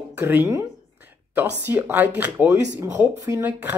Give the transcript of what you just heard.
Gering, dass sie eigentlich uns im Kopf keine